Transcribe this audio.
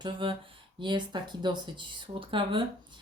Jest taki dosyć słodkawy.